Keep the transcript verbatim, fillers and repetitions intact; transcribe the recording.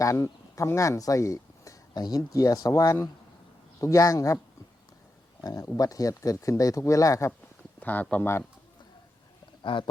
การทำงานใส่ หินเจียสว่าน ทุกอย่างครับ อ่าอุบัติเหตุเกิดขึ้นได้ทุกเวลาครับถ้าหากประมาท อ่า